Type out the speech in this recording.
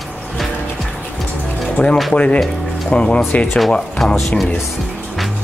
これもこれで今後の成長が楽しみです。